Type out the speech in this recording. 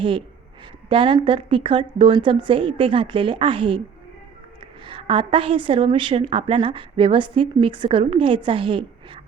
त्यानंतर तिखट 2 चमचे इथे घातलेले आहे. आता हे सर्व मिश्रण आपल्याला व्यवस्थित मिक्स करून घ्यायचं आहे.